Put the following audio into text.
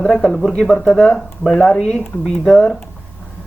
ಅಂದ್ರೆ ಕಲಬುರ್ಗಿ ಬರ್ತದ, ಬಳ್ಳಾರಿ, ಬೀದರ್.